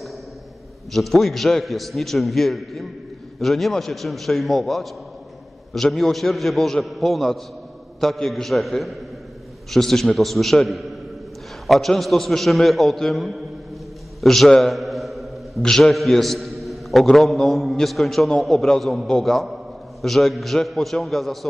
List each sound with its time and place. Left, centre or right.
0.9 s a man's voice: centre
14.2 s a sound: centre
15.6 s a man's voice: centre